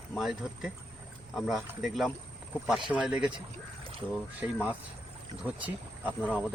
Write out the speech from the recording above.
মাছ ধরতে। আমরা দেখলাম খুব পার্শে মাছ লেগেছে, তো সেই মাছ ধরছি। আপনারা আমাদের।